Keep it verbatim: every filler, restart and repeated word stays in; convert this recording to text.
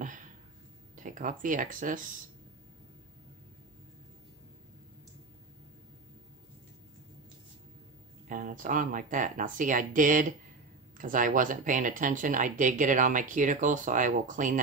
Take off the excess. And it's on like that. Now see, I did, because I wasn't paying attention, I did get it on my cuticle, so I will clean that.